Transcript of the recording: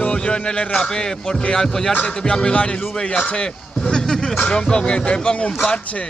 Yo en el RAP, porque al follarte te voy a pegar el VIH. Tronco, que te pongo un parche.